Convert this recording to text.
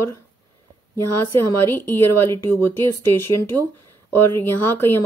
और यहाँ से हमारी ईयर वाली ट्यूब होती है, यूस्टेशियन ट्यूब, और यहाँ कहीं।